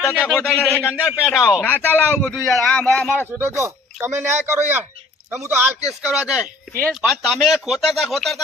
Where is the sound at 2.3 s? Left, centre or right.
Centre.